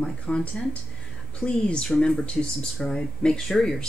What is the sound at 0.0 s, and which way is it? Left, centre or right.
Speech, left.